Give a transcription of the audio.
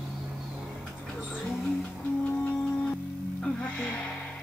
I'm happy.